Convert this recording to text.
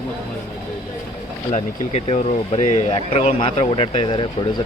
ಅಲ್ಲ, ನಿಖಿಲ್ ಕಟ್ಟಿ ಅವರು ಬರೀ ಆ್ಯಕ್ಟರ್ಗಳು ಮಾತ್ರ ಓಡಾಡ್ತಾ ಇದ್ದಾರೆ, ಪ್ರೊಡ್ಯೂಸರ್.